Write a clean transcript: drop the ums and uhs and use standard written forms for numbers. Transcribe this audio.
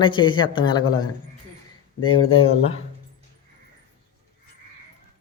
చేసేస్తాం ఎలాగోలాగా దేవుడి దయ వల్ల.